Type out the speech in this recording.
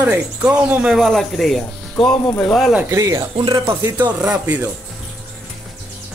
¿Cómo me va la cría? ¿Cómo me va la cría? Un repasito rápido.